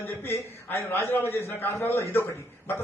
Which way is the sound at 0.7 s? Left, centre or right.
Left.